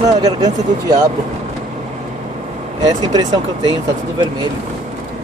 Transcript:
Na garganta do diabo. Essa é a impressão que eu tenho, tá tudo vermelho.